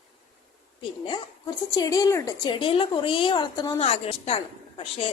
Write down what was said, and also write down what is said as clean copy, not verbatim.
പിന്നെ കുറച്ച് ചെടികളുണ്ട്. ചെടിയെല്ലാം കുറേ വളർത്തണമെന്ന് ആഗ്രഹം ഇഷ്ടമാണ്. പക്ഷേ